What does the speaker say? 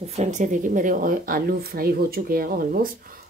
तो फ्रेंड्स ये देखिए मेरे आलू फ्राई हो चुके हैं ऑलमोस्ट।